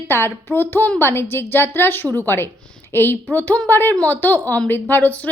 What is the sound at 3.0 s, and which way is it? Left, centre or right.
A woman's voice, left.